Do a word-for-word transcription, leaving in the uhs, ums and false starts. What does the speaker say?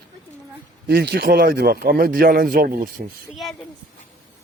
Bakayım buna. İlki kolaydı bak ama diğerlerini zor bulursunuz. Geldiniz.